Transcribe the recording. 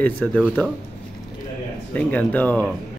Eso, ¿te gustó? Te encantó.